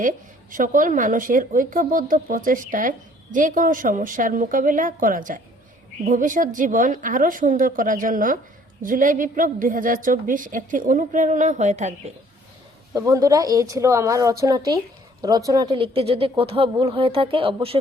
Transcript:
সকল মানুষের ঐক্যবদ্ধ প্রচেষ্টায় যে কোনো সমস্যার মোকাবেলা করা যায়। ভবিষ্যৎ জীবন আরও সুন্দর করার জন্য জুলাই বিপ্লব 2024 একটি অনুপ্রেরণা হয়ে থাকবে। তো বন্ধুরা, এই ছিল আমার রচনাটি। রচনাটি লিখতে যদি কোথাও ভুল হয়ে থাকে, অবশ্যই।